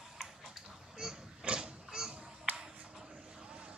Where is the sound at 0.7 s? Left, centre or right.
Centre.